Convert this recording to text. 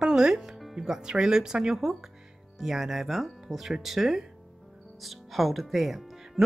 A loop, you've got 3 loops on your hook, yarn over, pull through 2, hold it there.